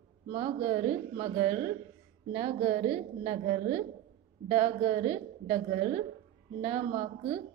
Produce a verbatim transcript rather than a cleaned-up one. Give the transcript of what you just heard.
मगर मगर, नगर नगर, डगर डगर, नमक।